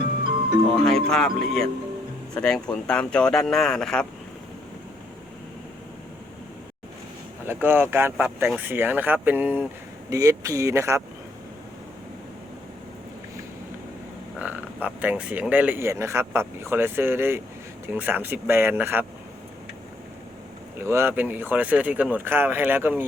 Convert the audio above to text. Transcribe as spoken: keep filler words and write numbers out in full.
ก็ให้ภาพละเอียด แสดงผลตามจอด้านหน้านะครับ แล้วก็การปรับแต่งเสียงนะครับเป็น ดี เอส พี นะครับ ปรับแต่งเสียงได้ละเอียดนะครับ ปรับ Equalizer ได้ถึง สามสิบ band นะครับ หรือว่าเป็น Equalizer ที่กำหนดค่าไว้ให้แล้วก็มี